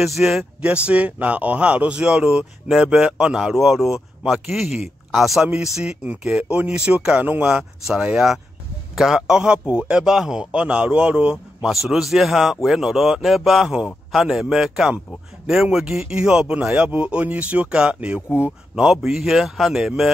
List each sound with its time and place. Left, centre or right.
0.0 s speech: centre
0.6 s speech: right
8.9 s a man's voice: centre
9.3 s speech: centre
11.7 s speech: centre; by 18.5 s right
18.8 s speech: centre